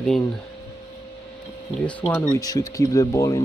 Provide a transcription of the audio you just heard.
In this one, which should keep the ball in.